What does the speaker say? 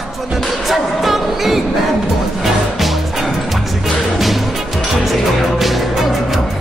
Check on me, bad boys, bad boys. What you gonna do? What you gonna do when they come?